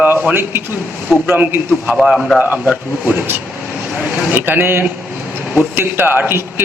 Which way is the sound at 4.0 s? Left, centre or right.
Right.